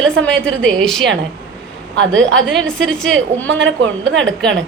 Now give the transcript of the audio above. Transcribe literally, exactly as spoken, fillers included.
സമയത്തൊരു ദേഷ്യമാണ്. അത് അതിനനുസരിച്ച് ഉമ്മ അങ്ങനെ കൊണ്ട് നടക്കുകയാണ്.